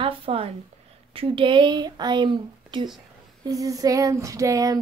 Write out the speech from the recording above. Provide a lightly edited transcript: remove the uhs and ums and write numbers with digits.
Have fun. Today I am this is Sam. Today I'm